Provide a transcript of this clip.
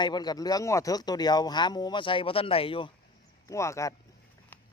เพิ่นก็เหลืองัวเถิกตัวเดียว หาหมู่มาใส่บ่ทันได้อยู่ งัวก็